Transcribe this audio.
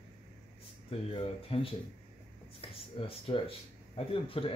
The tension, stretch. I didn't put